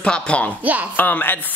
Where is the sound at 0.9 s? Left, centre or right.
Left.